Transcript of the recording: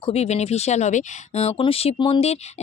খুবই বেনিফিশিয়াল হবে। কোনো শিব মন্দির।